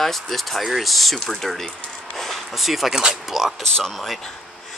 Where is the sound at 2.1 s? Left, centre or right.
Centre.